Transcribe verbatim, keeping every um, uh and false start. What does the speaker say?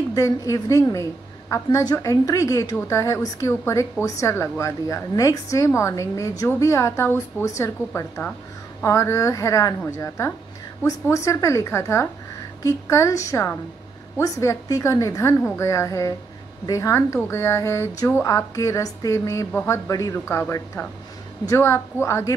एक दिन इवनिंग में अपना जो एंट्री गेट होता है उसके ऊपर एक पोस्टर लगवा दिया। Next day morning में जो भी आता उस पोस्टर को पढ़ता और हैरान हो जाता। उस पोस्टर पे लिखा था कि कल शाम उस व्यक्ति का निधन हो गया है, देहांत हो गया है, जो आपके रास्ते में बहुत बड़ी रुकावट था, जो आपको आगे।